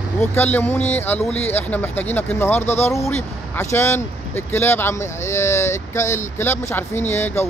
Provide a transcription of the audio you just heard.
وكلموني قالوا لي إحنا محتاجينك النهارده ضروري عشان الكلاب الكلاب مش عارفين.